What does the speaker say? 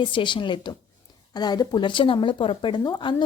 സ്റ്റേഷനിലെത്തും. അതായത് പുലർച്ചെ നമ്മൾ പുറപ്പെടുന്നു, അന്ന്.